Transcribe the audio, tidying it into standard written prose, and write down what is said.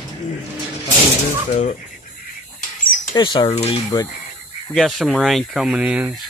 Close this up. It's early, but we got some rain coming in.